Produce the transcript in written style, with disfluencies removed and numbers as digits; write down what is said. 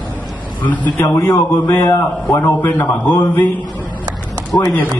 Msichagulie wagombea wanaopenda magomvi, wenye.